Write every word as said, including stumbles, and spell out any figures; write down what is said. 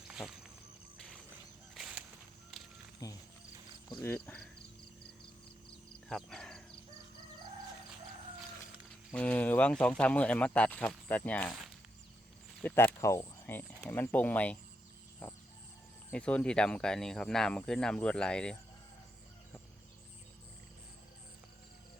ครับ นี่ อื้อ ครับ มือวางสองสามมือมาตัดครับ ตัดหญ้า คือตัดเขาให้ให้มันโปร่งใหม่ ครับ ในโซนที่ดำกันนี่ครับน้ำมันคือน้ำรวดไหลเลย ครับ